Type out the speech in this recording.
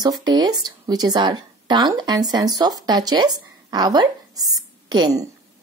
Of taste, which is our tongue, and sense of touch is our skin.